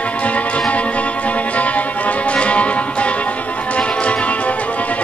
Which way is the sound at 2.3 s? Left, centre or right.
Left.